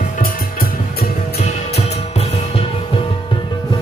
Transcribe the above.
(no speech)